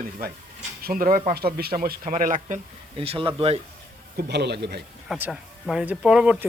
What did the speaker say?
জিনিস ভাই, সুন্দরভাবে 5টা 20টা মোষ খামারে লাগবেন ইনশাল্লাহ, দোয়াই খুব ভালো লাগবে ভাই। আচ্ছা ভাই, এই যে পরবর্তী।